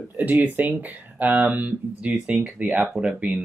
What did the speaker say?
Do you think the app would have been